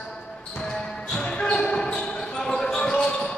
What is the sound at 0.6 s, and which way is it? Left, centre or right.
Basketball bounce, centre.